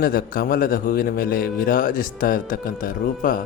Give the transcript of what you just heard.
ಕಮಲದ ಹೂವಿನ ಮೇಲೆ ವಿರಾಜಿಸ್ತಾ ಇರ್ತಕ್ಕಂಥ ರೂಪ.